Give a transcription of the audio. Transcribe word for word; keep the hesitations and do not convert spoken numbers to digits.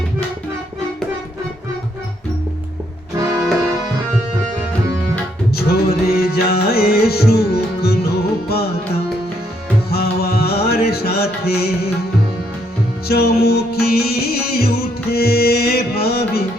ঝরে যায় শুকনো পাতা হাওয়ার সাথে, চমকি উঠে ভাবি।